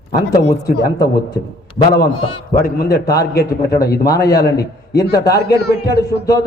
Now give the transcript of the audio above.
అంత ఒత్తిడి, అంత ఒత్తిడి, బలవంతం. వాడికి ముందే టార్గెట్ పెట్టడం, ఇది మానేయాలండి. ఇంత టార్గెట్ పెట్టాడు శుద్ధోదనం.